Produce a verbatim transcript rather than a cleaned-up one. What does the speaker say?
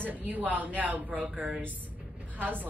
You all know, brokers puzzle.